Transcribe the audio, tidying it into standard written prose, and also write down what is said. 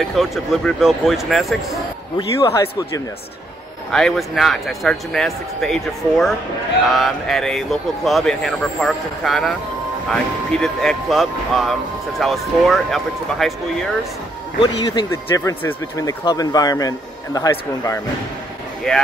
Head coach of Libertyville Boys Gymnastics. Were you a high school gymnast? I was not. I started gymnastics at the age of 4 at a local club in Hanover Park, Gymkhana. I competed at that club since I was 4 up until my high school years. What do you think the difference is between the club environment and the high school environment? Yeah,